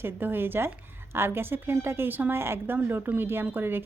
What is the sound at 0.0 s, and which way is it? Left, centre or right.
A woman's voice, right.